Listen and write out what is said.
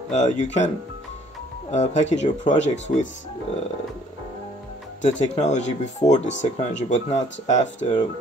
You can package your projects with the technology before this technology, but not after.